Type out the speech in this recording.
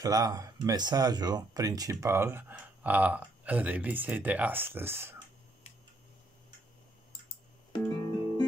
La mesajul principal a revistei de astăzi.